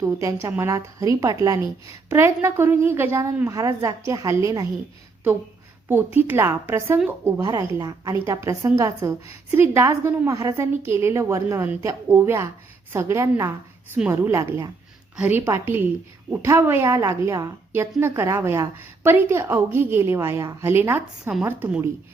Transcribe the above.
तो त्यांच्या मनात हरिपाटलाने प्रयत्न करूनही गजानन महाराज जागचे हल्ले नाही. तो पोथीतला प्रसंग उभा राहिला आणि त्या प्रसंगाचं श्री दासगणू महाराजांनी केलेलं वर्णन त्या ओव्या सगळ्यांना स्मरू लागल्या. हरिपाटील उठावया लागल्या, यत्न करावया, परी ते अवघे गेले वाया, हलेनाथ समर्थ मुडी.